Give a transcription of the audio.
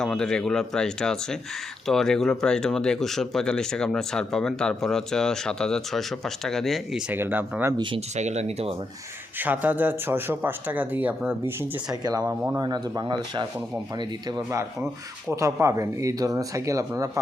আমাদের রেগুলার প্রাইসটা আছে। তো রেগুলার প্রাইসটার মধ্যে 2145 টাকা আপনারা ছাড় পাবেন। তারপরে হচ্ছে 7605 টাকা দিয়ে এই সাইকেলটা আপনারা 20 ইঞ্চি সাইকেলটা নিতে পারবেন। 7605 টাকা দিয়ে আপনারা 20 ইঞ্চি সাইকেল আমার মনে হয় না যে বাংলাদেশে আর কোনো কোম্পানি দিতে পারবে, আর কোনো কোথাও পাবেন এই ধরনের সাইকেল আপনারা।